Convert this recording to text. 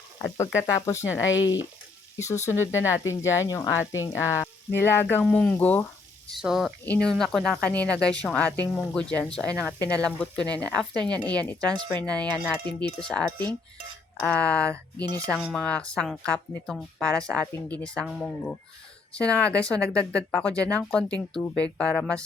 At pagkatapos niyan ay isusunod na natin dyan yung ating nilagang munggo. So, inuna ko na kanina guys yung ating munggo dyan. So, ayun na nga, pinalambot ko na yan. After nyan, iyan, i-transfer na yan natin dito sa ating ginisang mga sangkap nitong para sa ating ginisang munggo. So na nga guys, so nagdagdag pa ako dyan ng konting tubig para mas